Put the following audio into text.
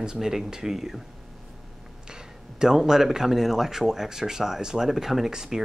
Transmitting to you. Don't let it become an intellectual exercise. Let it become an experience.